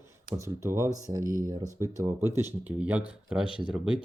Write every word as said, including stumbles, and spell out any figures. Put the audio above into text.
Консультувався і розпитував плиточників, як краще зробити.